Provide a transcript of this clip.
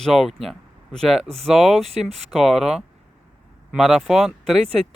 Жовтня. Вже зовсім скоро марафон 30.